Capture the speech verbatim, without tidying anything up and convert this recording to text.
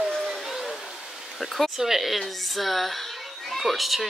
Cool. So it is uh, quarter to two.